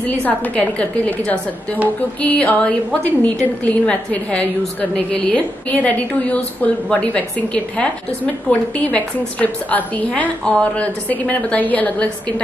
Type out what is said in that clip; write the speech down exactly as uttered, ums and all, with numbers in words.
Easily साथ में carry करके लेके जा सकते हो, क्योंकि ये बहुत ही neat and clean method है यूज करने के लिए। ये ready to use full body waxing kit है, तो इसमें twenty waxing strips आती हैं और जैसे कि मैंने बताया ये अलग अलग स्किन।